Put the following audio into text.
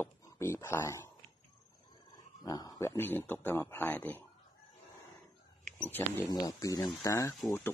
ពីរផ្លែ បាទ វគ្គនេះយើងទុកតែមួយផ្លែទេ។ អញ្ចឹងយើងមើលពីនឹងតើគួរទុក។